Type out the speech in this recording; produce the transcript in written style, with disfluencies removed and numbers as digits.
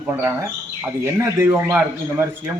பண்ணுறாங்க. அது என்ன தெய்வமாக இருக்குது? இந்த மாதிரி சுயம்.